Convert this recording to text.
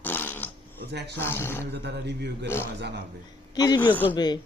ও যে 180 দিনের ভিতরে তারা রিভিউ করে আমার জানাবে। কি রিভিউ করবে?